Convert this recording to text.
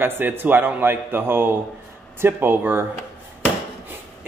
I said too, I don't like the whole tip over.